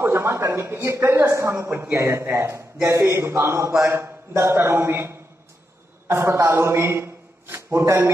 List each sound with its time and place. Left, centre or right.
0.0 s a woman's voice: right